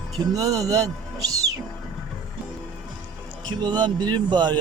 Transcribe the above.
Kim lan o lan? Kim olan birim bari.